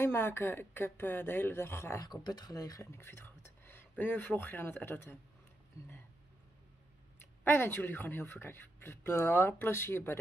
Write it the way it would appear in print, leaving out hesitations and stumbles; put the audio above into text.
Maken. Ik heb de hele dag eigenlijk op bed gelegen en ik vind het goed. Ik ben nu een vlogje aan het editen. En wij wensen jullie gewoon heel veel plezier bij.